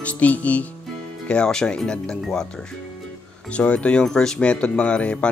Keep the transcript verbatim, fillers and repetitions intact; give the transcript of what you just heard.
Sticky, kaya ako siya in-add ng water. So ito yung first method mga repa.